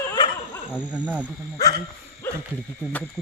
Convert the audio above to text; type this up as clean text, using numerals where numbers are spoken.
आगे करना, आगे करना, ऊपर खिड़की के अंदर।